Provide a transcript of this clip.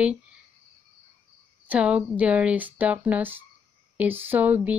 Though there is darkness, it shall be.